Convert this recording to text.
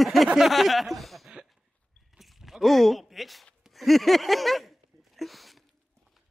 Ooh. Little bitch.